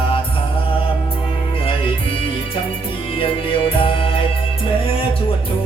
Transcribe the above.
ทำให้พี่ช้ำเพียงเดียวดายแม้ชวดช